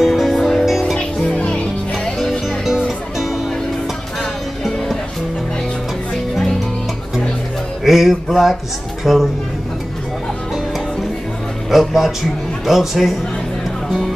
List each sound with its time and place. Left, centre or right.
0.0 s music: centre
0.9 s music: left
7.8 s music: centre
9.0 s a woman's voice: centre
11.7 s speech: centre